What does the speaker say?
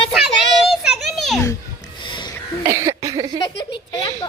ಸಗಣಿ ಸಗಣಿ.